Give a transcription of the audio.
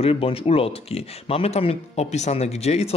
Bądź ulotki. Mamy tam opisane, gdzie i co.